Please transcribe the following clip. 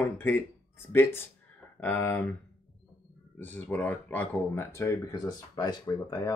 Point bits. This is what I call them that too, because that's basically what they are.